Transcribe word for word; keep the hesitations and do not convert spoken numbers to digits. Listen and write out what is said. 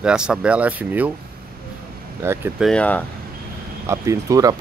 Dessa bela F mil, né, que tem a, a pintura.